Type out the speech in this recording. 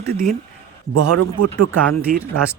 প্রতিদিন বহরমপুর টু কান্দির রাস্তা।